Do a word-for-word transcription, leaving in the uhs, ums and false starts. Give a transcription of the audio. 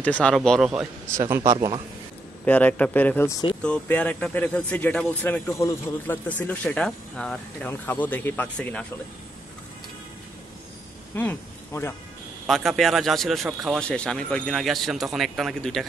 আরো বড় হয়, এখন পারবো না। পেয়ারা একটা পেরে ফেলছি। তো পেয়ারা একটা পেরে ফেলছি, যেটা বলছিলাম একটু হলুদ হলুদ লাগতেছিল সেটা। আর এটা এখন খাবো, দেখি পাকছে কিনা আসলে। হুম, মজা। পাকা পেয়ারা যা ছিল সব খাওয়া শেষ। আমি কয়েকদিন আগে আসছিলাম, তখন একটা নাকি দুইটা।